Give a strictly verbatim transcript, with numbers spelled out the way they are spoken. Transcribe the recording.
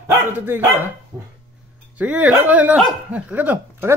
Ito titigil ha. Sige, laro na. Kagat mo. Kagat.